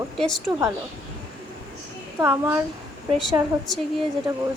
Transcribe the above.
টেস্টও ভালো। তো আমার প্রেশার হচ্ছে গিয়ে যেটা।